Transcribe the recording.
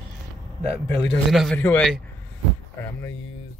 That barely does enough anyway. All right, I'm gonna use.